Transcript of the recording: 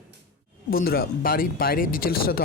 বন্ধুরা, বাড়ির বাইরের ডিটেলসটা তো।